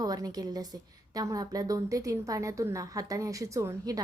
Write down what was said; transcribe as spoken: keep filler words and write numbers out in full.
फवारणी केलेली असते, त्यामुळे आपल्या दोन ते तीन पाण्यातून ना हाताने अशी चोळून ही डाळ.